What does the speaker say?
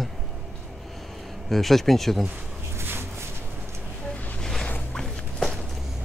657.